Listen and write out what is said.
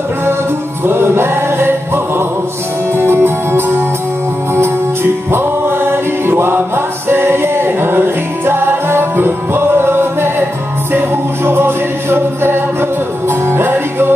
Bleu d'outre-mer et de Provence. Tu prends un Lillois, Marseillais, un Rital un peu polonais, c'est rouge, orange et jaune, vert, bleu, indigo.